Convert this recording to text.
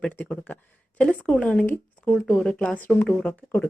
കൊടുക്കുക. ചില സ്കൂളാണെങ്കിൽ school tour, class room ടൂറൊക്കെ കൊടുക്കുക.